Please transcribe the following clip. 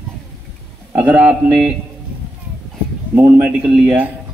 अगर आपने non medical लिया है।